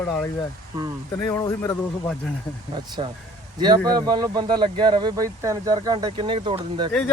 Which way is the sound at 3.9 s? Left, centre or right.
Centre.